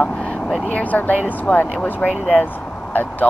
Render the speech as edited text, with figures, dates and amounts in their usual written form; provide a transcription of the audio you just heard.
But here's our latest one. It was rated as adult.